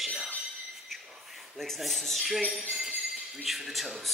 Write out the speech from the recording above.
Legs nice and straight. Reach for the toes.